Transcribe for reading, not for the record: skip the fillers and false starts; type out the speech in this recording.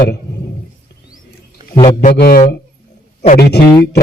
લગભગ 2.5થી